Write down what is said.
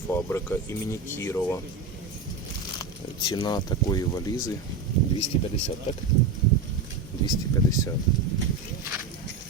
Фабрика імені Кірова. Ціна такої валізи 250, так? 250.